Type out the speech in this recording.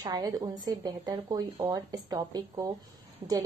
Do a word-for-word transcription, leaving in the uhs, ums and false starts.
शायद उनसे बेहतर कोई और इस टॉपिक को।